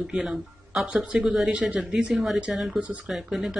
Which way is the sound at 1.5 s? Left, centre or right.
Right.